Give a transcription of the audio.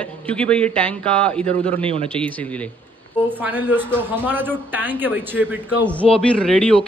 क्योंकि भाई ये टैंक का इधर उधर नहीं होना चाहिए, इसीलिए। तो फाइनल दोस्तों हमारा जो टैंक है भाई 6 फीट का वो अभी रेडी होके।